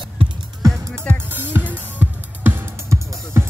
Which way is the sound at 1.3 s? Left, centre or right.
Right.